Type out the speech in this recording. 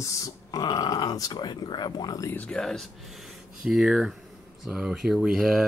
Let's go ahead and grab one of these guys here. So here we have.